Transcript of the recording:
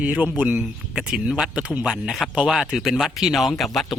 ที่ร่วมบุญกฐินวัดปทุมวันนะครับ เพราะว่าถือเป็นวัดพี่น้องกับวัดตรง